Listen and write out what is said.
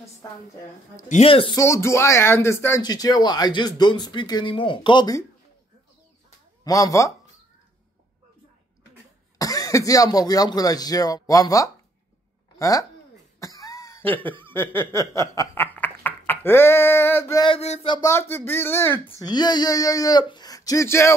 Understand it. Yes, so do I. I understand Chichewa. I just don't speak anymore. Kobe? Mwamva? Tiyamba kuyankhula Chichewa. Wamva? Huh? Hey, baby, it's about to be lit. Yeah. Chichewa.